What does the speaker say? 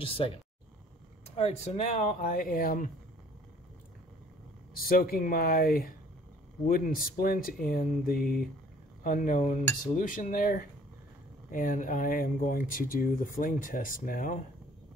Just a second. All right, so now I am soaking my wooden splint in the unknown solution there, and I am going to do the flame test now.